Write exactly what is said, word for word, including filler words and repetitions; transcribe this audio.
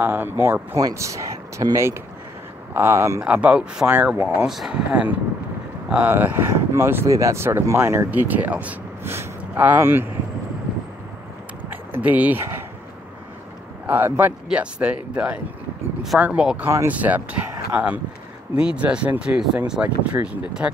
Uh, more points to make um, about firewalls, and uh, mostly that sort of minor details. Um, the uh, but yes, the, the firewall concept um, leads us into things like intrusion detection.